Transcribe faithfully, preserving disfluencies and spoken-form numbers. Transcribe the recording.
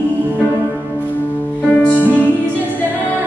Jesus died.